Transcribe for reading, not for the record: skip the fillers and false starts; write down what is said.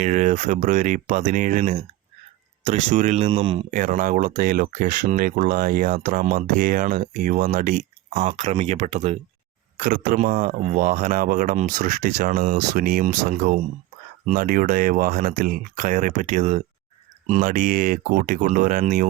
ഫെബ്രുവരി 17-ന് തൃശ്ശൂരിൽ നിന്നും എറണാകുളത്തെ ലൊക്കേഷനിലേക്കുള്ള യാത്രാ മധ്യേയാണ് യുവനടി ആക്രമിക്കപ്പെട്ടത്. കൃത്രിമ വാഹനാപകടം സൃഷ്ടിച്ചാണ് സുനിയും സംഘവും നടിയുടെ വാഹനത്തിൽ കയറിപ്പറ്റിയത്. നടിയെ കൂട്ടിക്കൊണ്ടുവരാൻ.